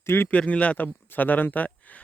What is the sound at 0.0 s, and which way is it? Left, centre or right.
Speech, left.